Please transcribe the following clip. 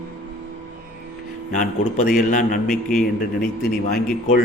நான் கொடுப்பதையெல்லாம் நன்மைக்கே என்று நினைத்து நீ வாங்கிக்கொள்.